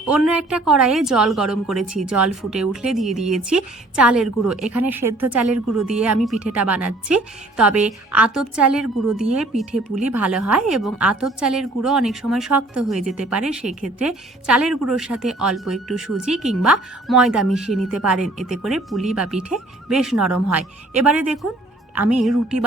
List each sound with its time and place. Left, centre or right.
0.0 s a woman's voice: centre
5.0 s a woman's voice: right
5.3 s a woman's voice: centre